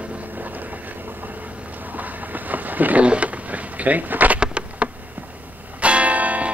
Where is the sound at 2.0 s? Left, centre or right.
Right.